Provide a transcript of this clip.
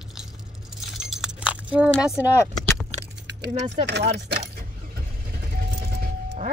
So we're messing up. We messed up a lot of stuff. All